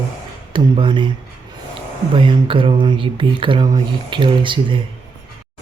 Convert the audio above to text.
ತುಂಬಾನೇ ಭಯಂಕರವಾಗಿ ಭೀಕರವಾಗಿ ಕೇಳಿಸಿದೆ.